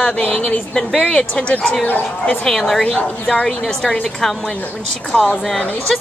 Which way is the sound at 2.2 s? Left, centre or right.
Centre.